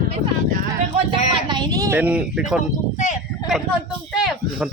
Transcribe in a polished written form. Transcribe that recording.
เป็นคนจังหวัดไหนนี่ เป็นคน กรุงเทพเป็นคนกรุงเทพ เป็นคน